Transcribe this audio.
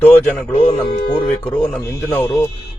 ಎಷ್ಟೋ ಜನಗಳು, ನಮ್ಮ ಪೂರ್ವಿಕರು, ನಮ್ಮ ಹಿಂದಿನವರು.